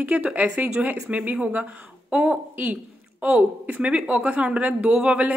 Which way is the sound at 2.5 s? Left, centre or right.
Right.